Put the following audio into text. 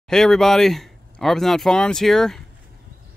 Hey everybody, Arbuthnot Farms here.